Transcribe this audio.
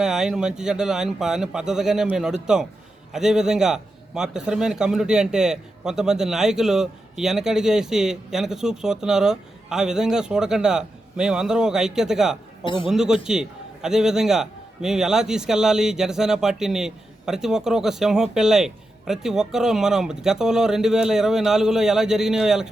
ఆయన మంచి చెడ్డలు ఆయన పద్ధతిగానే మేము నడుస్తాం. అదేవిధంగా మా ఫిషర్మెన్ కమ్యూనిటీ అంటే కొంతమంది నాయకులు వెనకడుగు వేసి వెనక చూపు చూస్తున్నారు. ఆ విధంగా చూడకుండా మేము అందరం ఒక ఐక్యతగా ఒక ముందుకొచ్చి అదేవిధంగా మేము ఎలా తీసుకెళ్ళాలి జనసేన పార్టీని, ప్రతి ఒక్కరూ ఒక సింహం పిల్లై ప్రతి ఒక్కరూ మనం గతంలో 2024లో ఎలా జరిగినాయో ఎలక్షన్.